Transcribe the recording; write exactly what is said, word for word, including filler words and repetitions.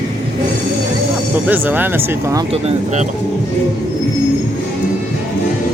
А туди зелене світло, нам туди не треба.